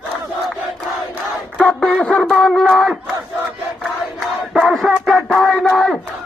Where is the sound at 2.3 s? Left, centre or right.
Centre.